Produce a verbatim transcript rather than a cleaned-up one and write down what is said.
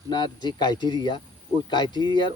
আপনার যে ক্রাইটেরিয়া, ওই ক্রাইটেরিয়ার।